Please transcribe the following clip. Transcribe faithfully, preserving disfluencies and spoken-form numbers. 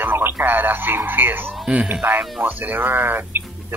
Them go tired of seeing face. Mm-hmm. Because him know say the work is the